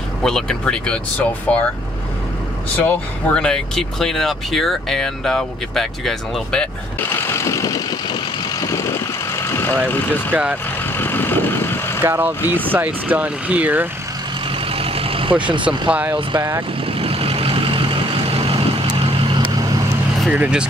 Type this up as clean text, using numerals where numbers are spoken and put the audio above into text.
We're looking pretty good so far. So we're going to keep cleaning up here, and we'll get back to you guys in a little bit. All right, we just got all these sites done here. Pushing some piles back. Figured I'd just